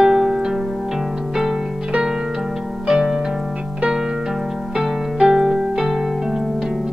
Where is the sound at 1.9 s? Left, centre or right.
Centre.